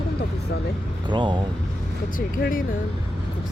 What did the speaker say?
조금 더 비싸네. 그럼. 그치, 캘리는.